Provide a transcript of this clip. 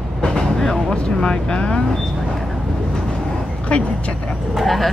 で、おしまいかな。帰ってっちゃったよ。